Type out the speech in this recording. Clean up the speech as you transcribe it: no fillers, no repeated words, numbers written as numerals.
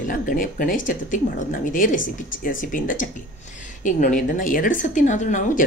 ಗಣೇಶ ಚತುರ್ಥಿಗೆ ಮಾಡೋದು ನಾವು ಇದೇ ರೆಸಿಪಿಯಿಂದ ಚಕ್ಲಿ. ಈಗ ನೋಡಿ, ಇದನ್ನು 2 ಸತಿನಾದರೂ ನಾವು.